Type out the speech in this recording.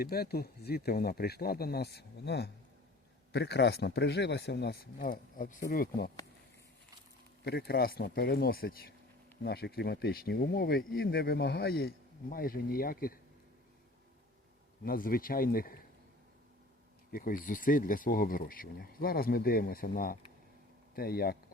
Тибету, звідти вона прийшла до нас, вона прекрасно прижилася в нас, вона абсолютно прекрасно переносить наші кліматичні умови і не вимагає майже ніяких надзвичайних якихось зусиль для свого вирощування. Зараз ми дивимося на те, як